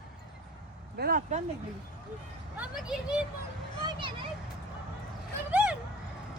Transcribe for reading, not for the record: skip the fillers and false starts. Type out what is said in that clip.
Berat, ben de geleyim. Ama geleyim, burnuma gerek. Dur dur.